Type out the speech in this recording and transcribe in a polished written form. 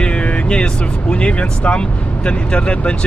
Nie jest w Unii, więc tam ten internet będzie.